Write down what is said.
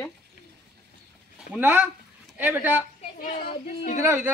मुन्ना, ए बेटा, इधर आओ, इधर।